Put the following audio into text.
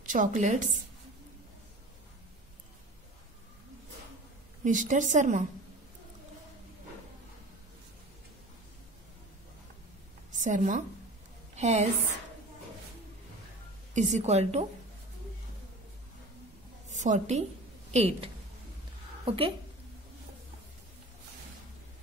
Chocolates Mr. Sharma? Sharma has is equal to 48. Okay.